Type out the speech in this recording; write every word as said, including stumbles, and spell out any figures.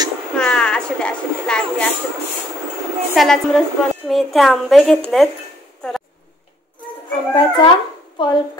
हा, असू दे, असू दे, लागली, असू दे. चला, रस बन. मी इथे आंबे घेतलेत, तर आंब्याचा पल्प.